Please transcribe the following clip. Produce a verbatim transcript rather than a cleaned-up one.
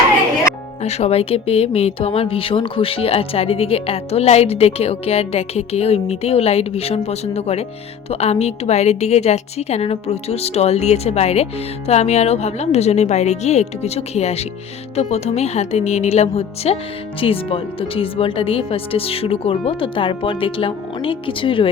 আর সবাইকে পেয়ে মেয়ে তো আমার ভীষণ খুশি। আর চারিদিকে এত লাইট দেখে ওকে আর দেখে কে, ও এমনিতেই ও লাইট ভীষণ পছন্দ করে। তো আমি একটু বাইরের দিকে যাচ্ছি, কেননা প্রচুর স্টল দিয়েছে বাইরে। তো আমি আরও ভাবলাম দুজনে বাইরে গিয়ে একটু কিছু খেয়ে আসি। তো প্রথমেই হাতে নিয়ে নিলাম হচ্ছে চিজ বল। তো চিজ বলটা দিয়ে ফার্স্টে শুরু করব। তো তারপর দেখলাম অনেক কিছুই রয়েছে।